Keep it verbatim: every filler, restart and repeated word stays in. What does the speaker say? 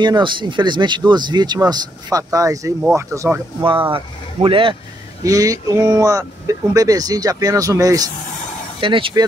Minas, infelizmente, duas vítimas fatais e mortas, uma, uma mulher e uma, um bebezinho de apenas um mês. Tenente Pedro.